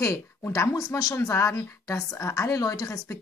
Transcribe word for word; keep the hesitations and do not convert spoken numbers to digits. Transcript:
Okay, und da muss man schon sagen, dass äh, alle Leute respektieren.